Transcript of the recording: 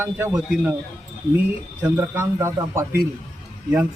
वतीनं मी चंद्रकांत दादा पाटील यांचं.